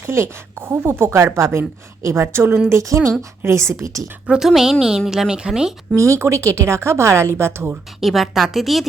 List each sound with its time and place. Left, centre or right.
0.0 s speech: right
1.4 s a woman's voice: right
2.2 s speech: right
2.6 s speech: right
3.4 s a woman's voice: right
4.3 s a woman's voice: centre
6.0 s a woman's voice: right
8.0 s a woman's voice: centre